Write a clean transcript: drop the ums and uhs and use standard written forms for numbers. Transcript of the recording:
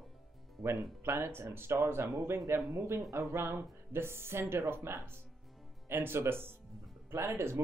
When planets and stars are moving, they're moving around the center of mass. And so the planet is